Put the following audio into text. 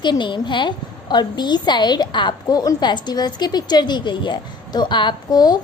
के नेम है और बी साइड आपको उन फेस्टिवल्स की पिक्चर दी गई है। तो आपको